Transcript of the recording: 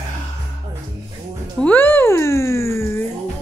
Woo!